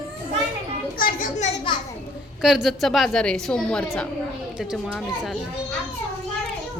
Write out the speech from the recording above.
कर्जतचा बाजार आहे सोमवारचा, त्याच्यामुळे आम्ही चाललो.